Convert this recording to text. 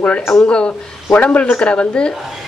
உங்கள் உடம்புல இருக்கிற வந்து.